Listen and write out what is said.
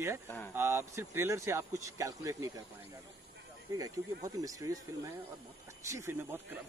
है। सिर्फ ट्रेलर से आप कुछ कैलकुलेट नहीं कर पाएंगे, ठीक है, क्योंकि बहुत ही मिस्टीरियस फिल्म है और बहुत अच्छी फिल्म है, बहुत।